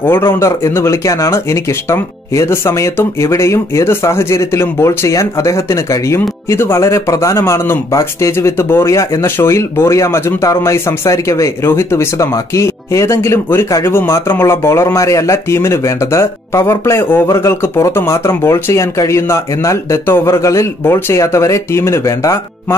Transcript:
Allrounder എന്ന് വിളിക്കാനാണ് എനിക്കിഷ്ടം. ഏത് സമയത്തും എവിടെയും ഏത് സാഹചര്യത്തിലും ബോൾ ചെയ്യാൻ അദ്ദേഹത്തിന് കഴിയും. ഇത് വളരെ പ്രധാനമാണെന്നും ബാക്ക് സ്റ്റേജ് വിത്ത് ബോറിയ എന്ന ഷോയിൽ ബോറിയ മജുംദാറുമായി സംസാരിക്കവേ രോഹിത് വിശദമാക്കി. ഏതെങ്കിലും ഒരു കഴിവ് മാത്രമുള്ള ബോളർമാരെയല്ല ടീമിന് വേണ്ടത്. പവർ പ്ലേ ഓവറുകൾക്ക് പുറത്തു മാത്രം ബോൾ ചെയ്യാൻ കഴിയുന്ന, എന്നാൽ ഡെത്ത് ഓവറുകളിൽ ബോൾ ചെയ്യാത്തവരെ ടീമിന് വേണ്ട.